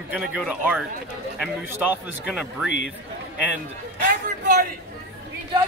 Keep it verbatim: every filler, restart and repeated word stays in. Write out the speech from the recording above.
Gonna go to art, and Mustafa's gonna breathe, and everybody!